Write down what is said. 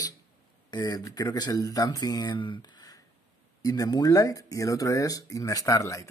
Creo que es el Dancing in the Moonlight y el otro es In the Starlight.